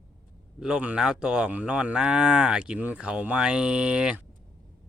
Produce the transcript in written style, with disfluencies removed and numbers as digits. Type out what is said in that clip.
ลมหนาวตองนอนหน้ากินข้าวไหม